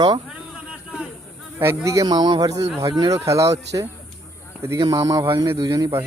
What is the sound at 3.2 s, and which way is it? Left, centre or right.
Speech, right.